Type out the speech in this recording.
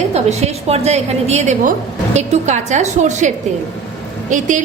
তবে শেষ পর্যায়ে এখানে দিয়ে দেব একটু কাঁচা সর্ষের তেল। এই তেল।